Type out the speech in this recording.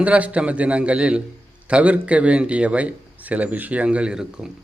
சந்திராஷ்டம தினங்களில் தவிர்க்க வேண்டியவை சில விஷயங்கள் இருக்கும்.